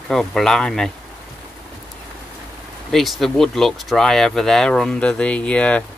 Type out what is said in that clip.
Oh, blimey. At least the wood looks dry over there under the